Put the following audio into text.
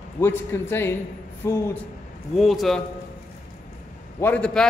which contain food, water. What is the